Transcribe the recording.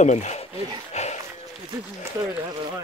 This is the story to have an eye.